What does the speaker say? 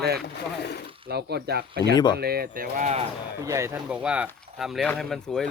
แรก เราก็จากประหยัด บ่มีบ่ นั่นแหละแต่ว่าผู้ใหญ่ท่านบอกว่าทำแล้วให้มันสวย